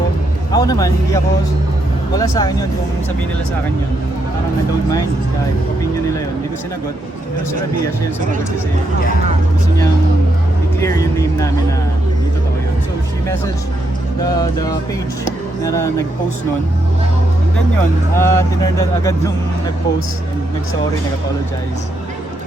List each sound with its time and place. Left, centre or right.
0.5 s speech: centre
10.8 s speech: centre
15.2 s speech: centre
18.1 s speech: centre